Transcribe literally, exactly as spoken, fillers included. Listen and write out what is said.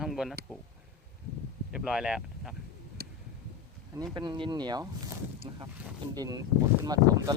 ข้างบนนะปลูก เรียบร้อยแล้วนะครับ อันนี้เป็นดินเหนียว นะครับ เป็นดินขุดขึ้นมาถมตอน